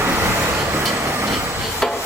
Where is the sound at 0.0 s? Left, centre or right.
Right.